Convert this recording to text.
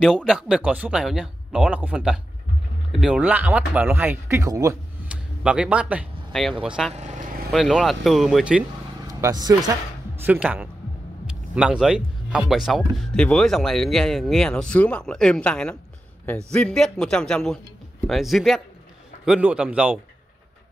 Điều đặc biệt của súp này nhá, đó là có phần tần. Cái điều lạ mắt và nó hay kinh khủng luôn. Và cái bát đây, anh em phải quan sát. Con này nó là từ 19 và xương sắt, xương thẳng, màng giấy, học 76. Thì với dòng này nghe nó sướng lắm, nó êm tai lắm. Zin test 100% luôn. Đấy, zin test, gân độ tầm dầu.